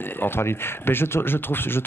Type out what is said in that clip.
En trois lignes. Mais je trouve.